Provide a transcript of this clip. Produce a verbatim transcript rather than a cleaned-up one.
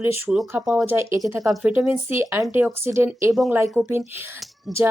সুরক্ষা পাওয়া যায়। এতে থাকা vitamin C, antioxidant এবং লাইকোপিন যা।